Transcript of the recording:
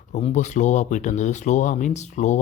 ரொம்ப ஸ்லோவாக போயிட்டு இருந்தது. ஸ்லோவாக மீன்ஸ் ஸ்லோவாக.